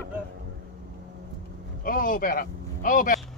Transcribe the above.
Oh, bad hop. Oh, bad.